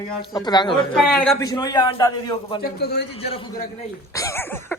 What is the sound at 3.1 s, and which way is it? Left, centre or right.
A man's voice, centre.